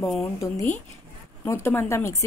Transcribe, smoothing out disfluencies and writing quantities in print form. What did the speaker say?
బాగుంటుంది. మొత్తం అంతా మిక్సీ.